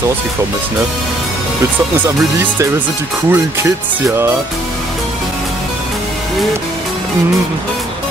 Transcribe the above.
Rausgekommen ist, ne? Wir zocken es am Release Day, wir sind die coolen Kids, ja.